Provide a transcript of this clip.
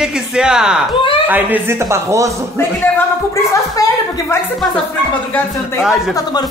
Que ser a Inezita Barroso. Tem que levar pra cobrir suas pernas, porque vai que você passa frio de madrugada, você não tem nada pra tá tomando.